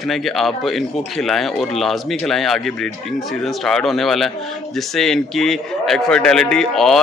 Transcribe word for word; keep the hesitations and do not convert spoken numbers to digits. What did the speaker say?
है कि आप इनको खिलाएं और लाजमी खिलाएं। आगे breeding season start होने वाला है, जिससे इनकी एग फर्टिलिटी और।